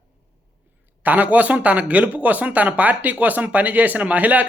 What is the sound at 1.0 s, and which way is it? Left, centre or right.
Speech, right.